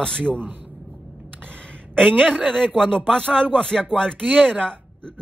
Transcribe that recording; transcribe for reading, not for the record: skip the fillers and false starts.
En RD, cuando pasa algo hacia cualquiera,